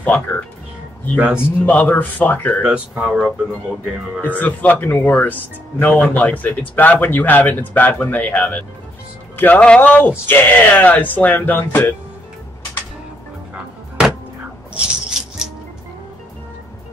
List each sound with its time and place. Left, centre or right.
0.0 s speech: left
1.1 s speech: centre
1.7 s speech: centre
3.0 s speech: centre
4.2 s speech: left
14.7 s rattle: centre